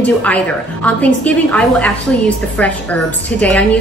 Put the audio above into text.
Do either. On Thanksgiving, I will actually use the fresh herbs. Today I'm